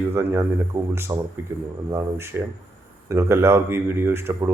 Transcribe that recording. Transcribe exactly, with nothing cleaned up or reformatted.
ജീവിതം ഞാൻ നിനക്ക് മുമ്പിൽ സമർപ്പിക്കുന്നു എന്നതാണ് വിഷയം. നിങ്ങൾക്കെല്ലാവർക്കും ഈ വീഡിയോ ഇഷ്ടപ്പെടും.